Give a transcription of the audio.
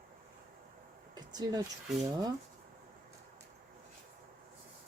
이렇게 찔러주고요.